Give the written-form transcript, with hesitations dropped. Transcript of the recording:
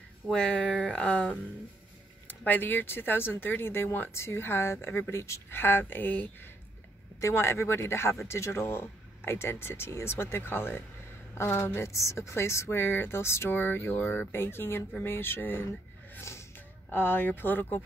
Where by the year 2030 they want to have everybody to have a digital identity is what they call it. It's a place where they'll store your banking information, your political